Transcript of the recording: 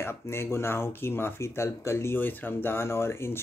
अपने गुनाहों की माफ़ी तलब कर ली हो इस रमज़ान, और।